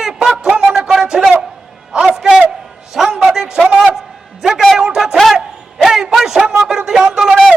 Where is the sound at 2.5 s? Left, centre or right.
Centre.